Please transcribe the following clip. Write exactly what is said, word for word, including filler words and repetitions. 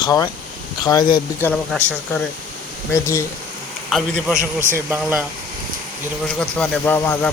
খাওয়ায়, খাওয়াই দিয়ে বিকাল আবার কাজ শেষ করে। মেয়েটি আরবিতে পড়াশোনা করছে, বাংলা যেটা পড়াশোনা করতে পারে বাবা মা।